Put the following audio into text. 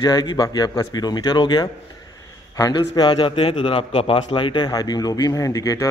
जाएगी। बाकी आपका स्पीडोमीटर हो गया। हैंडल्स पे आ जाते हैं तो इधर आपका पास लाइट है, high beam low beam है, इंडिकेटर।